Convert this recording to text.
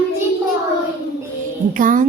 పోయింది.